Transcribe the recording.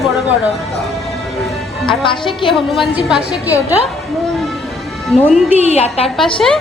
বড় বড়। আর পাশে কে? হনুমানজির পাশে কে ওটা? নন্দী। আর তার পাশে?